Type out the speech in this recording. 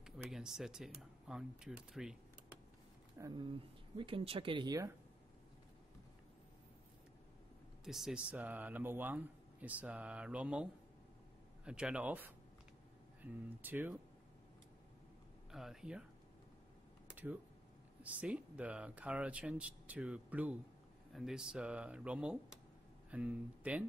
We can set it 1, 2, 3, and we can check it here. This is number 1 is normal, jet off, and 2 here, 2. See the color change to blue, and this normal, and then.